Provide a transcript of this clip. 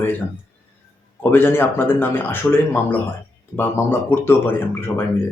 হয়ে যান। কবে জানি আপনাদের নামে আসলে মামলা হয় বা মামলা করতেও পারি আমরা সবাই মিলে।